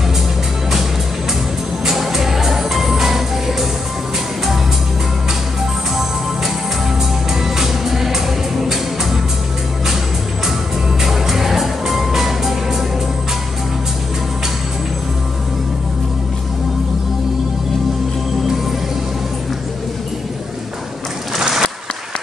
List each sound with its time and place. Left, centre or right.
1.9 s music: centre
7.3 s music: centre
11.0 s music: centre
21.4 s applause: centre